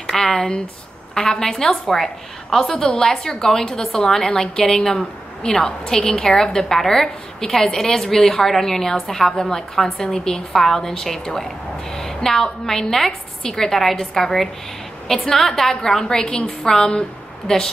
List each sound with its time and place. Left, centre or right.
0.0 s a woman's voice: centre